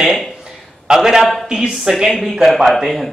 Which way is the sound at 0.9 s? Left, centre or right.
Centre.